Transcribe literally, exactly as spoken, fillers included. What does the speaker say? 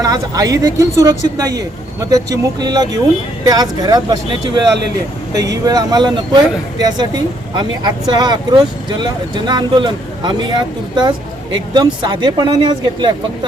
पण आज आई देखील सुरक्षित नाही आहे. मग त्या चिमुकलीला घेऊन ते आज घरात बसण्याची वेळ आलेली आहे. तर ही वेळ आम्हाला नको आहे. त्यासाठी आम्ही आजचा हा आक्रोश जल जन आंदोलन आम्ही या तुर्तास एकदम साधेपणाने आज घेतलं आहे फक्त.